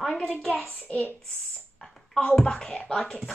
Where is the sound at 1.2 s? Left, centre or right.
Centre.